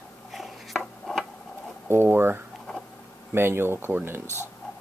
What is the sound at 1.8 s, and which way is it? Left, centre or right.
Speech, right.